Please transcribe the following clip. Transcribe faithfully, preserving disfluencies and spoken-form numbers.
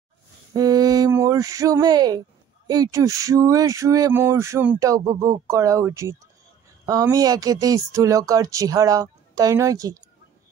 এই মরশুমে একটু শুয়ে শুয়ে মরশুমটা উপভোগ করা উচিত। আমি একেতেই স্থূলকার চেহারা, তাই নয় কি?